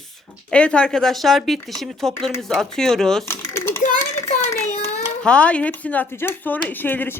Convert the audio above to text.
Evet arkadaşlar, bitti. Şimdi toplarımızı atıyoruz. Bir tane bir tane ya. Hayır, hepsini atacağız. Sonra şeyleri.